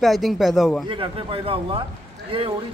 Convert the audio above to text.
I think पैदा हुआ। ये घर पे पैदा हुआ। ये।